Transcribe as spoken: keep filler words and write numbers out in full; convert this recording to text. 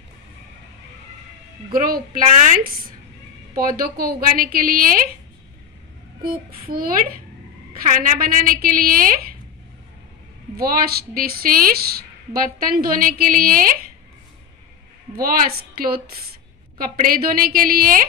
Grow plants, पौधों को उगाने के लिए। कुक फूड, खाना बनाने के लिए। वॉश डिशेस, बर्तन धोने के लिए। वॉश क्लोथ्स, कपड़े धोने के लिए।